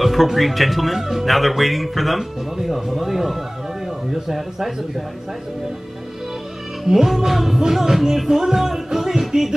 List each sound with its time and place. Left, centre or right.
0.0 s speech: centre
6.8 s speech: centre
7.8 s music: centre